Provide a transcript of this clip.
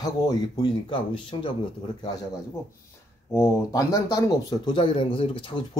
하고 이게 보이니까 우리 시청자분들도 그렇게 하셔가지고 만나는 다른 거 없어요. 도자기라는 것은 이렇게 자꾸.